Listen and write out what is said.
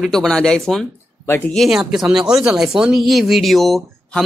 Ditto बना दिया iPhone, but ये है आपके सामने ओरिजिनल आईफोन। ये वीडियो।